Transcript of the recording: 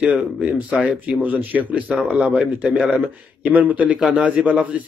یِم صاحب چھِ، یِمو زن شیخ الاسلام علامہ ابن تیمیہ علیہ رحمہ، یِمن متعلق کانٛہہ نازیبا لفظ۔